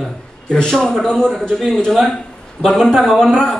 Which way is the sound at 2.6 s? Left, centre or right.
Left.